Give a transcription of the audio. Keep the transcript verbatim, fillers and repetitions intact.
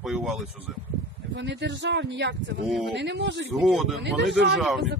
Паювали цю землю. Вони державні, як це вони? О, Вони не можуть бути. Згоден, вони державні. По.